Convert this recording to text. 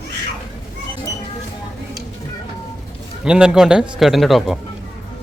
ഇനി എന്താ എനിക്ക് വേണ്ടേ? സ്കേർട്ടിന്റെ ടോപ്പോ?